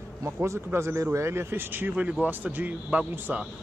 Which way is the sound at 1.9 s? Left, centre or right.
Centre.